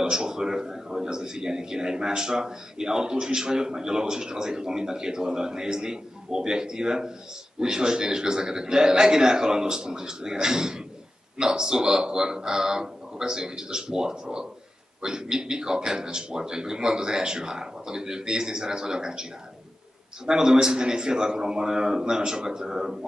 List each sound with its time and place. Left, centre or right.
0.0 s a man's voice: centre
20.2 s a man's voice: centre